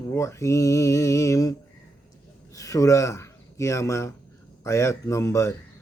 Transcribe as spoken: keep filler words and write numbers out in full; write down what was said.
রহিম। সূরা কিয়ামা, আয়াত নম্বর।